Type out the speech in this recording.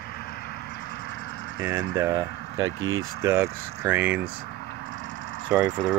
And got geese, ducks, cranes. Sorry for the